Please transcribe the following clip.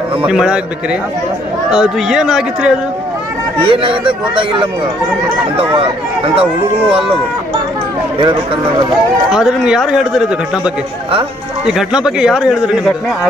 ನಿಮ್ಮ ಮಳೆ ಆಗ್ಬೇಕ್ರಿ. ಅದು ಏನಾಗಿತ್ತು ರೀ ಅದು? ಏನಾಗಿದೆ ಗೊತ್ತಾಗಿಲ್ಲ ನಮ್ಗೆ. ಅಂತ ಹುಡುಗನು ಅಲ್ಲದು ಹೇಳ್ಬೇಕಂದ್ರೆ. ಆದ್ರೆ ನಿಮ್ಗೆ ಯಾರು ಹೇಳಿದ್ರು ಇದು ಘಟನಾ ಬಗ್ಗೆ? ಈ ಘಟನಾ ಬಗ್ಗೆ ಯಾರು ಹೇಳಿದ್ರು ನಿಮ್ಗೆ?